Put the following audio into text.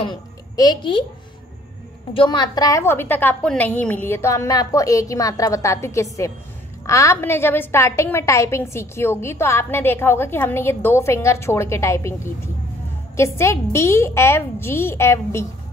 ए की जो मात्रा है वो अभी तक आपको नहीं मिली है, तो अब मैं आपको ए की मात्रा बताती हूँ किससे। आपने जब स्टार्टिंग में टाइपिंग सीखी होगी तो आपने देखा होगा कि हमने ये दो फिंगर छोड़ के टाइपिंग की थी, किससे, D F G F D।